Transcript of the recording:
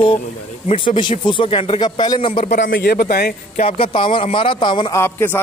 Mitsubishi फुसो canter का पहले number पर हमें ये बताएं कि आपका तावन, हमारा तावन आपके साथ।